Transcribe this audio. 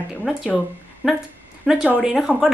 Kiểu nó trượt, nó trôi đi, nó không có.